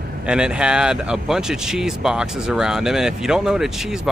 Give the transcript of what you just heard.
And it had a bunch of cheese boxes around him. And if you don't know what a cheese